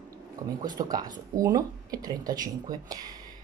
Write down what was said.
Come in questo caso 1,35.